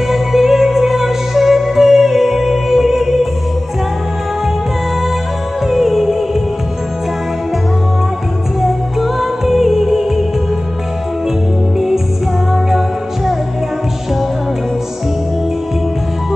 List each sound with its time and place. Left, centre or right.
0.1 s music: centre
5.7 s music: centre
8.5 s music: centre
12.6 s music: centre